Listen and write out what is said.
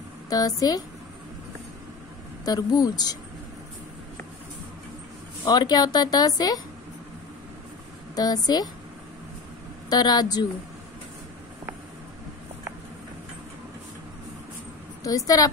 त से तरबूज। और क्या होता है त से? त से तराजू। तो इस तरह।